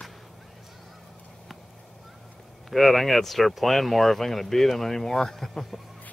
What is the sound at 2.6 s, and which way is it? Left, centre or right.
Speech, centre.